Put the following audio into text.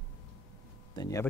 Then you have a